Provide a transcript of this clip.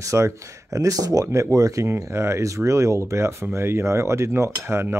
So, and this is what networking is really all about for me. You know, I did not know.